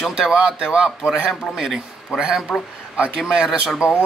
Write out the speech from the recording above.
Te va, por ejemplo, miren, por ejemplo, aquí me reservó.